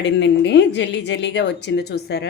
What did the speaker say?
పడిందండి, జల్లీ జల్లీగా వచ్చింది చూసారా.